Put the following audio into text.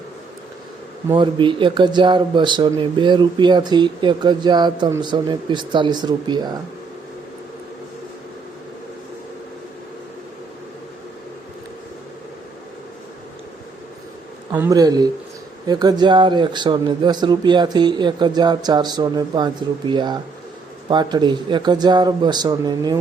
મોરબી 1202 રૂપિયાથી 1345 રૂપિયા. અમરેલી 1110 રૂપિયાથી 1405 રૂપિયા. પાટડી 1290.